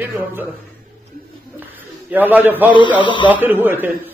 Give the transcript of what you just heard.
या अल्लाह, जब फारूक आज़म दाखिल हुए थे।